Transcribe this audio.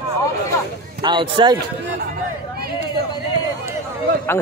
Outside. Ang